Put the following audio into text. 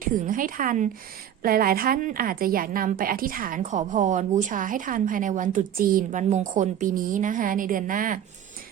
ถึงให้ทัน หลาย ๆ ท่านอาจจะอยากนำไปอธิษฐานขอพรบูชาให้ทันภายในวันตรุษจีน วันมงคลปีนี้นะคะในเดือนหน้า